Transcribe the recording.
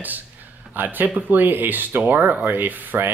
Typically, a store or a friend.